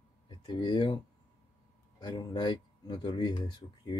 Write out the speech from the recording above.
Este video, dale un like, no te olvides de suscribirte.